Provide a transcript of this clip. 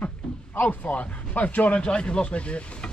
Old fire. Both John and Jake have lost their gear.